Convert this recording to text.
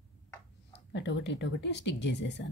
అటొకటి ఇటొకటి stick చేసేసాను.